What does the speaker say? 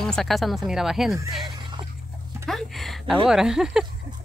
En esa casa no se miraba gente. Ahora.